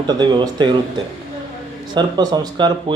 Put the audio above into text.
ಊಟದ ವ್ಯವಸ್ಥೆ ಇರುತ್ತೆ. ಸರ್ಪ ಸಂಸ್ಕಾರ.